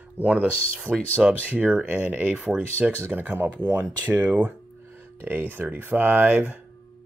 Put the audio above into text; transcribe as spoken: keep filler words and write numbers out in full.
One of the fleet subs here in A forty-six is gonna come up one two to A thirty-five.